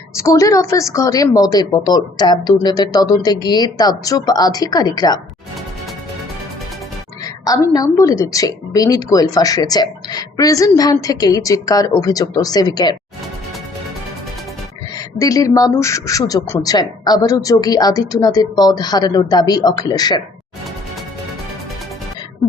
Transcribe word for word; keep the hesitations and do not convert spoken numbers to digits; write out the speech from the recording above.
স্কুলের অফিস ঘরে মদের বোতল, ট্যাব দুর্নীতির তদন্তে গিয়ে তাজ্জব আধিকারিকরা। আমি নাম বলে দিচ্ছি, বিনীত গোয়েল ফাঁসিয়েছে। প্রিজন ভ্যান থেকেই চিৎকার অভিযুক্ত সিভিকের। দিল্লির মানুষ সুযোগ খুঁজছেন, আবারও যোগী আদিত্যনাথের পদ হারানোর দাবি অখিলেশের।